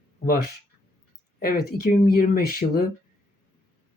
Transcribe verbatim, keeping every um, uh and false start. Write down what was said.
var. Evet, iki bin yirmi beş yılı.